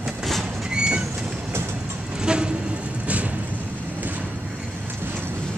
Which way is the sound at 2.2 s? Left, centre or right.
Centre.